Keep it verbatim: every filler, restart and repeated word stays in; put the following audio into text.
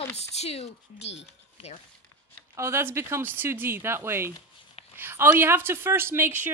Becomes two D there. Oh, that becomes two D that way. Oh, you have to first make sure.